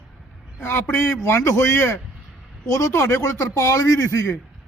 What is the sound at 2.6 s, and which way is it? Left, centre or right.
A man's voice, left.